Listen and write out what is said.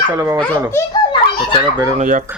চলো বাবা চলো, তো চলো বেরোনো যাক।